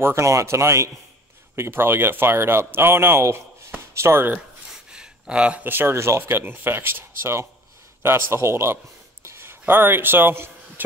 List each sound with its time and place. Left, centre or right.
0.0 s speech: right
1.5 s speech: right
4.9 s a sound: centre
5.6 s speech: right
5.9 s a man's voice: right